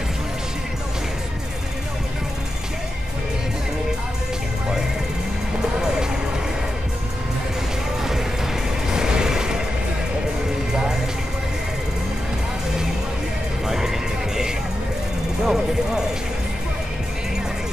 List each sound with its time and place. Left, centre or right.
8.0 s music: centre
10.7 s music: centre
13.7 s music: centre
15.4 s mechanisms: centre